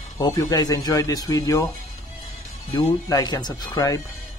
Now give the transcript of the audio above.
Hope you guys enjoyed this video. Do like and subscribe.